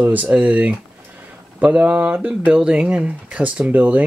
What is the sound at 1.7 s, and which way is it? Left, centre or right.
Speech, right.